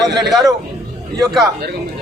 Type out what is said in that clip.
రెడ్డి గారు ఈ యొక్క